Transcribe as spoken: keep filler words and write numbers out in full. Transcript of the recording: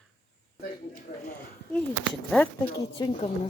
І четверта кіцюнька в нас.